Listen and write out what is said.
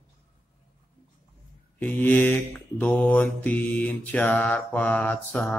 1, 2, 3, 4, 5, 6.